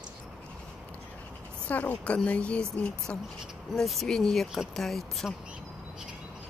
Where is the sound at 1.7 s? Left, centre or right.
Centre.